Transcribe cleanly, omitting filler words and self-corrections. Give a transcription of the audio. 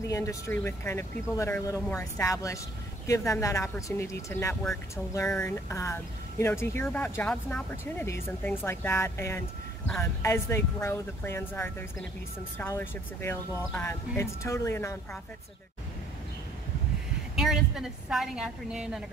The industry with kind of people that are a little more established, give them that opportunity to network, to learn, to hear about jobs and opportunities and things like that. And as they grow, the plans are there's going to be some scholarships available. It's totally a nonprofit, so they're. Erin, it's been an exciting afternoon and a